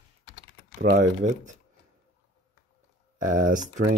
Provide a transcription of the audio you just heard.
Private string.